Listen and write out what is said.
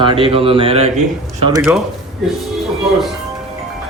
താടിയൊക്കെ ഒന്ന് നേരാക്കി. Shall we go? Yes, of course.